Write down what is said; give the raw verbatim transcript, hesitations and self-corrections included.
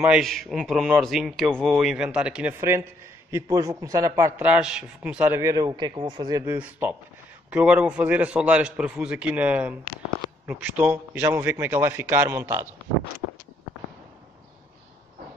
Mais um pormenorzinho que eu vou inventar aqui na frente e depois vou começar na parte de trás, vou começar a ver o que é que eu vou fazer de stop. O que eu agora vou fazer é soldar este parafuso aqui na, no pistão e já vão ver como é que ele vai ficar montado.